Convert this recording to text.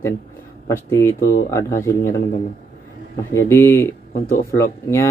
Pasti itu ada hasilnya teman-teman. Nah, jadi untuk vlognya.